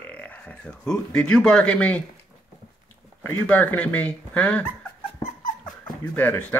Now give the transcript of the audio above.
Yeah. So who did you bark at me? Are you barking at me? Huh? You better stop.